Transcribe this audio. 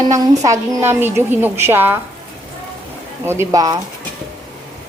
Ng saging na medyo hinog siya. O, di ba?